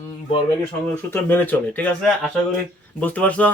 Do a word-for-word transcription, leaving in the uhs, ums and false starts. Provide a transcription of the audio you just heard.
ভরবেগের সংরক্ষণ সূত্র মেনে চলে, ঠিক আছে? আশা করি বুঝতে পারছো।